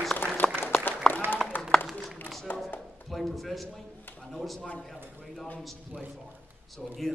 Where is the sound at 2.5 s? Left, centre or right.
Left.